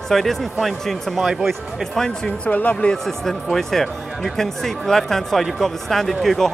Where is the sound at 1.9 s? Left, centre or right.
Centre.